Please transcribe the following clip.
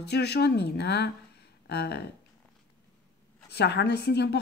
就是说你呢，小孩呢心情不。